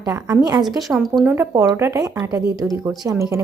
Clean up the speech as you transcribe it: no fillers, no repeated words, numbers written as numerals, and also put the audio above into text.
আমি আজকে সম্পূর্ণটা পরোটাটাই আটা দিয়ে তৈরি করছি। আমি এখানে